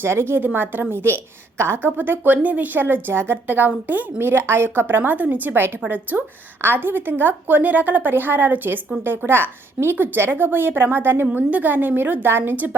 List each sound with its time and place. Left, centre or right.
0.0 s a woman's voice: right
2.8 s a woman's voice: right